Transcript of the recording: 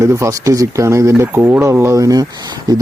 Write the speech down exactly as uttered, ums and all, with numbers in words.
ഇത് ഫസ്റ്റ് ചിക്കാണ്. ഇതിന്റെ കൂടെ ഉള്ളതിന് ഇത്.